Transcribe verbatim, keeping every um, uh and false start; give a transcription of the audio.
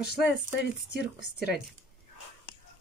Пошла я ставить стирку стирать.